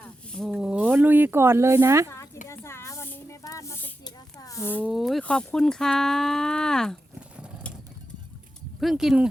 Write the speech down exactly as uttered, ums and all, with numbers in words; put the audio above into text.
โอ้ลุยก่อนเลยนะ สาจิตอาสาวันนี้แม่บ้านมาเป็นจิตอาสา โอ้ยขอบคุณค่ะ เพิ่งกิน